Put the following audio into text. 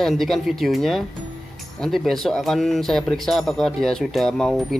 Hentikan videonya. Nanti besok akan saya periksa apakah dia sudah mau pindah.